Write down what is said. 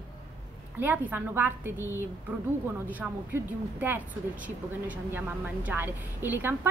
Le api producono, diciamo, più di un terzo del cibo che noi ci andiamo a mangiare e le campagne